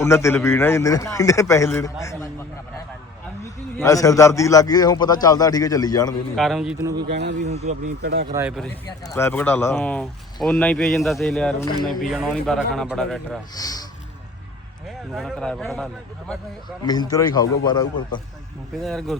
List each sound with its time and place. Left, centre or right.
0.0 s a man's voice: centre
3.4 s a man's voice: centre
6.3 s speech: centre
7.1 s speech: right
7.4 s speech: right
8.3 s speech: centre
8.9 s speech: centre
13.6 s a man's voice: centre
15.1 s speech: centre
16.8 s a man's voice: centre
18.8 s speech: centre